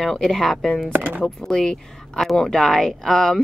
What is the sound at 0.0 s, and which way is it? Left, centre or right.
Speech, centre.